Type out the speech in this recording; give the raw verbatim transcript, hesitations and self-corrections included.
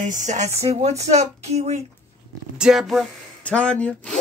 I say, what's up, Kiwi? Deborah, Tanya.